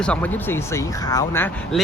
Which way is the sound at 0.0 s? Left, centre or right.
Centre.